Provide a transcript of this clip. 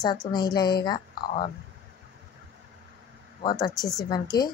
तो नहीं लगेगा और बहुत अच्छे से बनके।